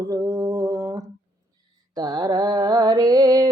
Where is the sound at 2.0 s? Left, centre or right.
Right.